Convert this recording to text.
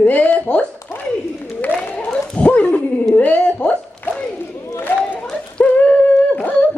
ほし。ほいほし。